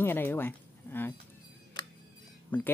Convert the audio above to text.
Ngay đây các bạn. Mình kéo.